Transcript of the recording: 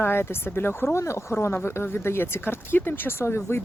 Збираєтеся біля охорони, охорона віддає ці картки тимчасові, ви.